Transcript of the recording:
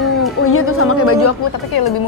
Oh iya tuh sama kayak baju aku, tapi kayak lebih.